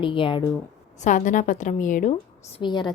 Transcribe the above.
అడిగాడు. సాధనా పత్రం 7 స్వీయ.